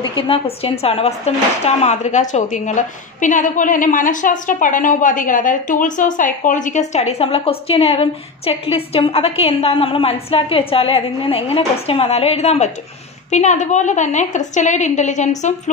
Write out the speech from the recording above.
ചോദിക്കുന്ന ക്വസ്റ്റ്യൻസ് ആണ് വസ്തുനിഷ്ഠ മാതൃകാ ചോദ്യങ്ങൾ. പിന്നെ അതുപോലെ തന്നെ മനഃശാസ്ത്ര പഠനോപാധികൾ, അതായത് tools of psychological studies, നമ്മളെ ക്വസ്റ്റ്യനെയറും ചെക്ക് ലിസ്റ്റും അതൊക്കെ എന്താണെന്ന് നമ്മൾ മനസ്സിലാക്കി വെച്ചാലേ അതിൽ നിന്ന് എങ്ങനെ ക്വസ്റ്റ്യൻ വന്നാലും എഴുതാൻ പറ്റും. പിന്നെ അതുപോലെ തന്നെ ക്രിസ്റ്റലൈഡ് ഇന്റലിജൻസും.